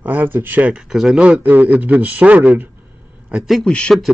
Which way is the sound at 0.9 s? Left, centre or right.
Centre.